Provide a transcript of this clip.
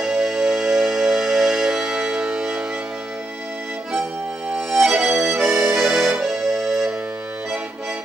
(no speech)